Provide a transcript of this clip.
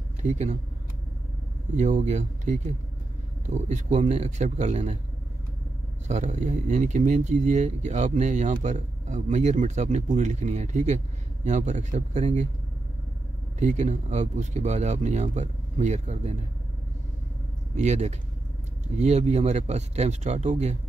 ठीक है ना, ये हो गया, ठीक है। तो इसको हमने एक्सेप्ट कर लेना है सारा, यानी कि मेन चीज़ ये है कि आपने यहाँ पर मेजरमेंट्स आपने पूरी लिखनी है, ठीक है। यहाँ पर एक्सेप्ट करेंगे, ठीक है ना। अब उसके बाद आपने यहाँ पर मेजर कर देना है। ये देखें, ये अभी हमारे पास टाइम स्टार्ट हो गया।